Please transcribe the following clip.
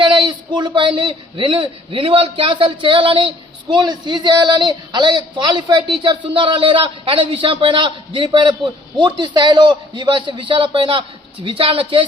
ఈ స్కూల్ పైన renewal cancel చేయాలని, స్కూల్ సీజ్ చేయాలని, అలాగే క్వాలిఫైడ్ టీచర్స్ ఉన్నారా లేరా అనే విషయం పైన దీనిపైన పూర్తి స్థాయిలో ఈ విషయాలపైన విచారణ చేసి.